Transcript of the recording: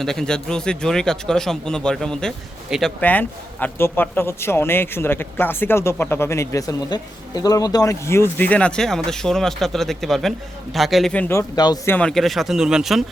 দেখেন জারদৌসি জরির কাজ করা সম্পূর্ণ বডিটার মধ্যে। এটা প্যান্ট আর দোপাট্টা হচ্ছে অনেক সুন্দর একটা ক্লাসিক্যাল দোপাট্টা পাবেন এই ড্রেসের মধ্যে। এগুলোর মধ্যে অনেক হিউজ ডিজাইন আছে, আমাদের শোরুম আসলে আপনারা দেখতে পারবেন। ঢাকা এলিফেন্ট রোড, গাউসিয়া মার্কেটের সাথে নূর ম্যানশন।